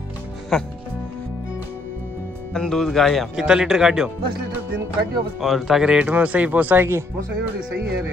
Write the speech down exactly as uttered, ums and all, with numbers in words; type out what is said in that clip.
दूध गाय कितना लीटर काटियो? दस लीटर दिन काटियो। और ताकि रेट में सही पोसाएगी? पोसाई सही है।